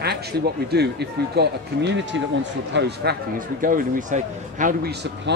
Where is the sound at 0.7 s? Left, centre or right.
Right.